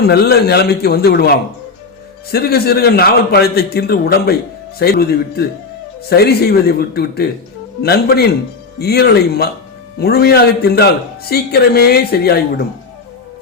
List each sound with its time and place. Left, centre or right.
0.0 s a man's voice: left